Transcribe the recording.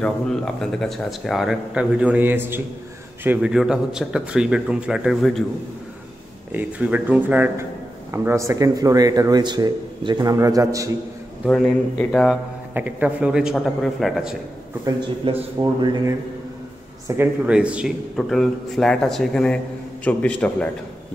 রাহুল আপনাদের কাছে আজকে আর একটা ভিডিও নিয়ে এসেছি। সেই ভিডিওটা হচ্ছে একটা 3 বেডরুম ফ্ল্যাটের ভিডিও। এই 3 বেডরুম ফ্ল্যাট আমরা সেকেন্ড ফ্লোরে এটা রয়েছে, যেখানে আমরা যাচ্ছি। ধরে নিন এটা এক একটা ফ্লোরে 6টা করে ফ্ল্যাট আছে। টোটাল G+4 বিল্ডিংয়ের সেকেন্ড ফ্লোরে এসেছি। টোটাল ফ্ল্যাট আছে এখানে 24টা ফ্ল্যাট।